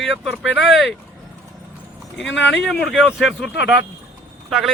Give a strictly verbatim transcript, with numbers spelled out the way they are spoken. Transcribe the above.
تر پئے نا اے، ایہناں نہیں جے مڑ کے اوہ سر سر تہاڈا۔